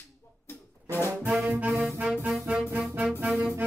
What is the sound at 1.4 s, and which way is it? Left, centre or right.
Saxophone, right.